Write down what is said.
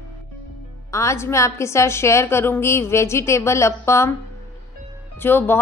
आज मैं आपके साथ शेयर करूंगी वेजिटेबल अप्पम, जो बहुत।